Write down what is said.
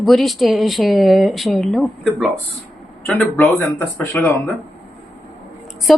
బురి షేడ్లు. ఇది బ్లౌజ్ చూడండి, బ్లౌజ్ ఎంత స్పెషల్ గా ఉందో. సో.